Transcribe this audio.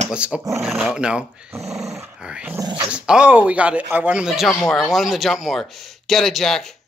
Let's, oh, no, no, no. All right. Oh, we got it. I want him to jump more. I want him to jump more. Get it, Jack.